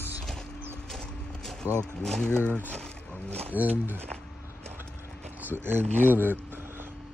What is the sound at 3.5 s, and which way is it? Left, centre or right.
Speech, right.